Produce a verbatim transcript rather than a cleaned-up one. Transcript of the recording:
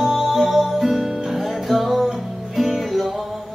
I don't belong.